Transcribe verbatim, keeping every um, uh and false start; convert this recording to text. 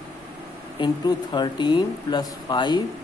into thirteen plus five.